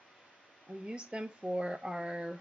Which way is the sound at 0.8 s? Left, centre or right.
Right.